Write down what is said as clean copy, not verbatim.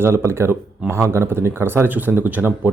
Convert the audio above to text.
పలికారు. మహాగణపతిని కడసారి చూసేందుకు జనం.